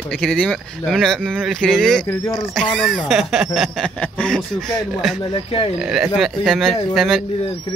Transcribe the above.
الكريدي ممنوع، ممنوع الكريدي. الكريدي والرزق على الله. promotion كاين، المعاملة كاين. ثمن.